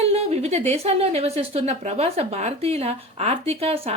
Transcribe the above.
వివిధ దేశాల్లో నివసిస్తున్న ప్రవాస భారతీయుల ఆర్థిక,